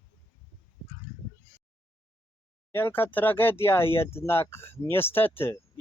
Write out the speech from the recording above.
Wielka tragedia jednak niestety.